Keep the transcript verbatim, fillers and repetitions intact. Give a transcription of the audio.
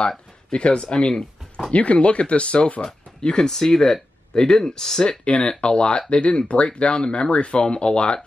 Because, I mean, you can look at this sofa. You can see that they didn't sit in it a lot. They didn't break down the memory foam a lot.